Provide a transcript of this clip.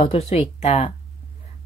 얻을 수 있다.